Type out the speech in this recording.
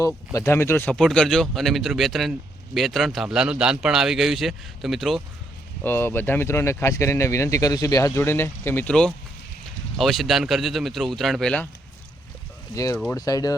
બધા મિત્રો સપોર્ટ કરજો. અને મિત્રો, બે ત્રણ થાંભલાનું દાન પણ આવી ગયું છે. તો મિત્રો, બધા મિત્રોને ખાસ કરીને વિનંતી કરું છું બે હાથ જોડીને કે મિત્રો, અવશ્ય દાન કરજો. તો મિત્રો, ઉત્તરાયણ પહેલાં જે રોડ સાઈડ.